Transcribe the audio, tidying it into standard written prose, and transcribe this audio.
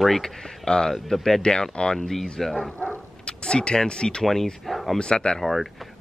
Break the bed down on these C10, C20s. It's not that hard.